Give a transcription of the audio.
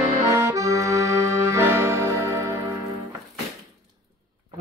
(no speech)